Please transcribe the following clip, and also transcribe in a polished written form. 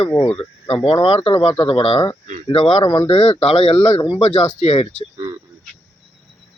போகுது. நான் போன வாரத்தில் பார்த்ததை விட இந்த வாரம் வந்து தலையெல்லாம் ரொம்ப ஜாஸ்தி ஆயிடுச்சு.